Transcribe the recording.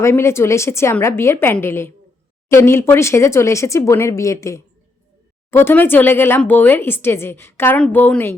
সবাই মিলে চলে এসেছি আমরা বিয়ের প্যান্ডেলে। নীলপরি সেজে চলে এসেছি বোনের বিয়েতে। প্রথমে চলে গেলাম বউয়ের স্টেজে, কারণ বউ নেই।